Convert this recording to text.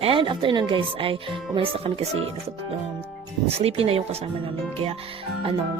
And after nun, guys, ay umalis na kami kasi sleepy na yung kasama namin. Kaya ano,